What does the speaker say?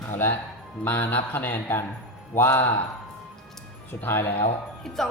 เอาละมานับคะแนนกันว่าสุดท้ายแล้ว 12